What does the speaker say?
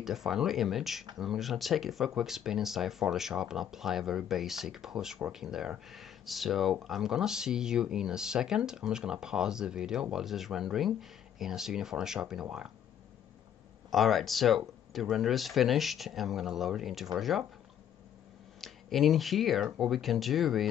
The final image, and I'm just going to take it for a quick spin inside Photoshop and apply a very basic postwork in there. So I'm gonna see you in a second. I'm just gonna pause the video while this is rendering, and I'll see you in Photoshop in a while. Alright, so the render is finished. I'm gonna load it into Photoshop. And in here, what we can do